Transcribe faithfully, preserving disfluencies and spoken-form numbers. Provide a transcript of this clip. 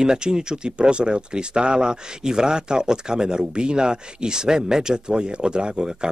I načinit ću ti prozore od kristala i vrata od kamena rubina i sve međe tvoje od dragoga kamena.